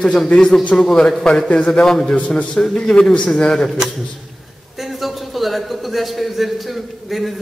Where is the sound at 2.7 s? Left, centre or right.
Centre.